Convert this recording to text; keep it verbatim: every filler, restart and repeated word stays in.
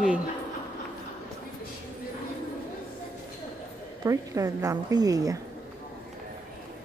Gì? Brick là làm cái gì vậy?